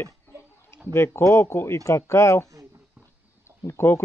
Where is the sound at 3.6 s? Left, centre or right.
Left.